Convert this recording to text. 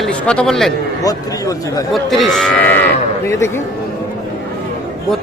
কত বললেন? 32 বলছি ভাই। 32। দেখি দেখি।